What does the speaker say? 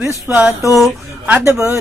विश्वतो अद्भुत।